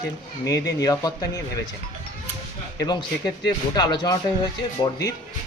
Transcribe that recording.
মেয়েদের নিরাপত্তা নিয়ে ভেবেছেন এবং সেক্ষেত্রে গোটা আলোচনাটাই হয়েছে বড়দির।